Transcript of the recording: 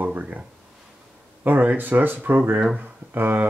Over again. Alright, so that's the program.